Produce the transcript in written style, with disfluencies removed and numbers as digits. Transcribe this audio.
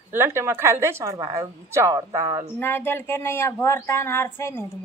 ललटेनमे खाय लए दै छौ अरबा चाउर दाल? नहि देलकै नहि, आब घर तऽ अन्हार छै ने।